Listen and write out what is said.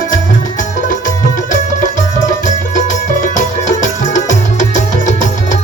(no speech)